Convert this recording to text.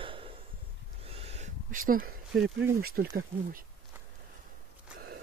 Ну что, перепрыгнем, что ли, как-нибудь?